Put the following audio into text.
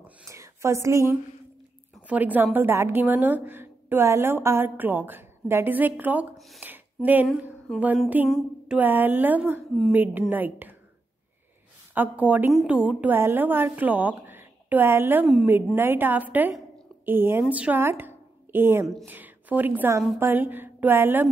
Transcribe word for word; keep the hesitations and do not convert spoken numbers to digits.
Firstly, for example, that given a twelve hour clock, that is a clock. Then one thing, twelve midnight. According to twelve hour clock, twelve midnight after A M start A M. For example, twelve.